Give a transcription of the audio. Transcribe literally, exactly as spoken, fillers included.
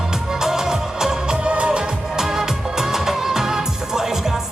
Światła już gasną.